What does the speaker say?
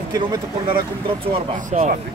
كيلومتر قلنا راكم ضربتوا أربعة. صافي.